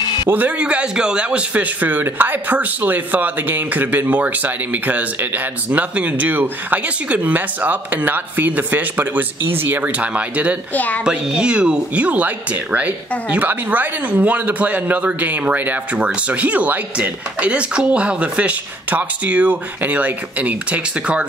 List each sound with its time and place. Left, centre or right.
0.3 s speech: right
10.7 s a woman's voice: left
11.1 s speech: centre
13.3 s speech: right